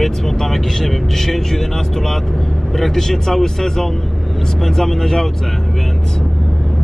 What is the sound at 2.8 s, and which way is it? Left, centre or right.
Speech, centre.